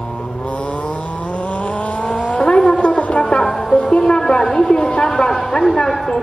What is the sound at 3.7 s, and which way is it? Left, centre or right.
Music, left.